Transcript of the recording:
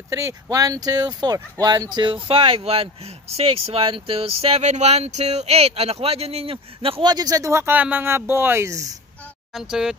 3, 1, 2, 4, 1, 2, 5, 1, 6, 1, 2, 7, 1, 2, 8. Ah, nakuha dyan ninyo. Nakuha dyan sa duha ka mga boys. 1, 2,